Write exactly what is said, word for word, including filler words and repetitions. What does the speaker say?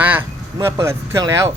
เมื่อเปิดเครื่องแล้ว